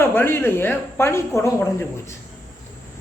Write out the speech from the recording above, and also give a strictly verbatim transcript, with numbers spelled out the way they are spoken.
வழியிலேயே பனிக்குடம் உடஞ்சி போச்சு.